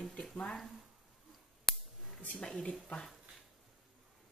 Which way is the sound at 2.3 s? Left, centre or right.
Centre.